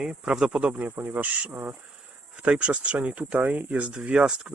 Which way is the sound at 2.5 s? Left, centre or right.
Right.